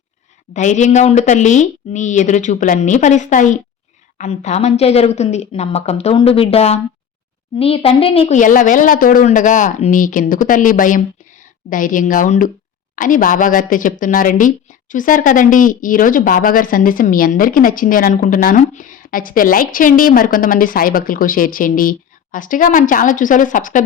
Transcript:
ధైర్యంగా ఉండు తల్లి, నీ ఎదురు చూపులన్నీ ఫలిస్తాయి. అంతా మంచిగా జరుగుతుంది. నమ్మకంతో ఉండు బిడ్డా. నీ తండ్రి నీకు ఎల్లవేళలా తోడు ఉండగా నీకెందుకు తల్లి భయం? ధైర్యంగా ఉండు అని బాబాగారితో చెప్తున్నారండి. చూశారు కదండి, ఈరోజు బాబాగారి సందేశం మీ అందరికీ నచ్చింది అని అనుకుంటున్నాను. నచ్చితే లైక్ చేయండి, మరికొంతమంది సాయి భక్తులకు షేర్ చేయండి. ఫస్ట్గా మన ఛానల్ చూసారు సబ్స్క్రైబ్.